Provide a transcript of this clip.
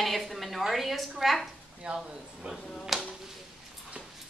And if the minority is correct, We all lose.